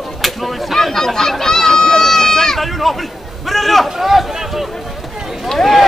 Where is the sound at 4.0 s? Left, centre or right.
Centre.